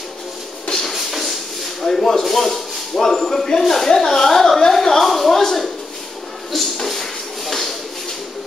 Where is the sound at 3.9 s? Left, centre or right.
Centre.